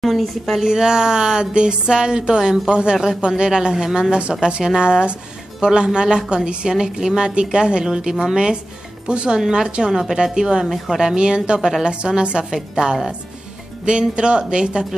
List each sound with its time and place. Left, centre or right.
0.0 s speech: centre
0.6 s speech: right
7.8 s speech: right
9.0 s speech: right
9.8 s a woman's voice: centre
11.1 s speech: right
12.4 s speech: centre
13.8 s speech: right